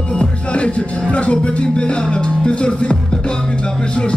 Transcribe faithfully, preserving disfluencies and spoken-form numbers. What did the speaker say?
Fresh la rece, freacă pe timp de iarnă. Te sori singur de bani, dar pe jos.